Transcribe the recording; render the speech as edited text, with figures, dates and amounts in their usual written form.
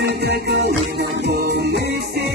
Калина, бо ми всі.